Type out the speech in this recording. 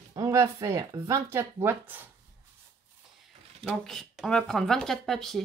On va faire 24 boîtes. Donc, on va prendre 24 papiers.